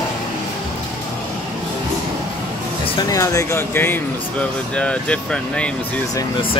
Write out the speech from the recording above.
It's funny how they got games but with different names using the same.